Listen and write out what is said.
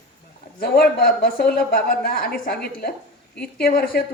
जवळ बसवलं बाबांना आणि सांगितलं, इतके वर्ष.